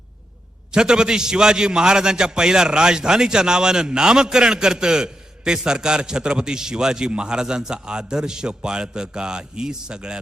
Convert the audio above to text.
छत्रपती शिवाजी महाराजांच्या पहिल्या राजधानीच्या नावानं नामकरण करतं, ते सरकार छत्रपती शिवाजी महाराजांचा आदर्श पाळतं का? ही सगळ्यात.